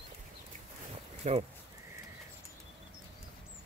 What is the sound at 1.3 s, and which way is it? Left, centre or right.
Speech, right.